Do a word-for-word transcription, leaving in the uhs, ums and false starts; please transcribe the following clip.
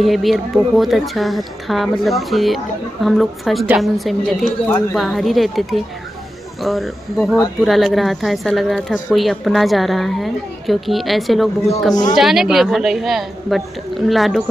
Behaviour बहुत अच्छा था, मतलब कि हम लोग फर्स्ट टाइम उनसे मिले थे, वो बाहर ही रहते थे और बहुत बुरा लग रहा था, ऐसा लग रहा था कोई अपना जा रहा है, क्योंकि ऐसे लोग बहुत कम मिलते हैं बाहर। बट लाडो को।